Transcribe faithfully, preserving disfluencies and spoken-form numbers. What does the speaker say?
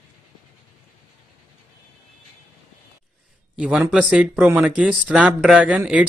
ఈ one plus eight pro మనకి snap dragon eight.